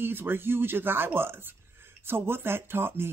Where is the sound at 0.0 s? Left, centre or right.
Right.